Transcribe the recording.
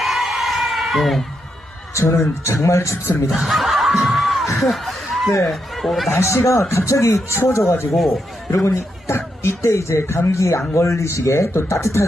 네, 저는 정말 춥습니다. 네, 날씨가 갑자기 추워져가지고 여러분이 딱 이때 이제 감기 안 걸리시게 또 따뜻하게.